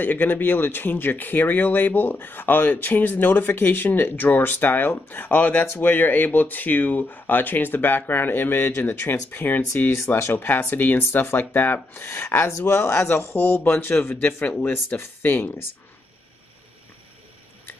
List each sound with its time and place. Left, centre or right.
0.0 s speech: left
9.9 s speech: left
10.3 s speech: left
13.3 s speech: left
13.7 s speech: left
14.6 s speech: left